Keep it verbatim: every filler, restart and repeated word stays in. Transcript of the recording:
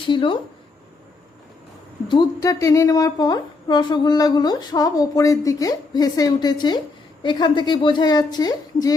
ছিল। দুধটা টেনে নেওয়ার পর রসগোল্লাগুলো সব ওপরের দিকে ভেসে উঠেছে। এখান থেকে বোঝা যাচ্ছে যে।